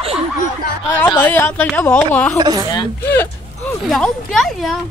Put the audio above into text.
Tao bị tao giả bộ mà. Dạ. Giỏi chết vậy.